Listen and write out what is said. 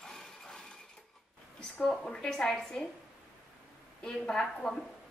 इसको उल्टे साइड से एक भाग को हम